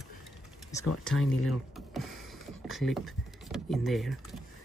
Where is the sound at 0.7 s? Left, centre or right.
Centre.